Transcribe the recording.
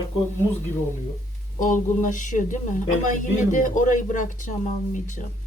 Muz gibi oluyor. Olgunlaşıyor değil mi? Belki, Ama yine de bilmiyorum. orayı bırakacağım, almayacağım.